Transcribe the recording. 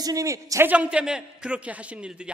예수님이 재정 때문에 그렇게 하신 일들이.